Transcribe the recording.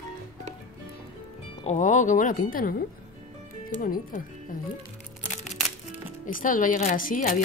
Oh, qué buena pinta, ¿no? Qué bonita. A ver. Esta os va a llegar así, abierta.